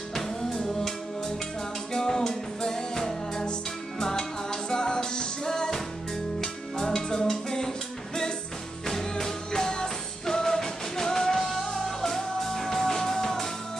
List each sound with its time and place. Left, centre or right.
0.1 s music: left
2.0 s music: centre
9.2 s music: left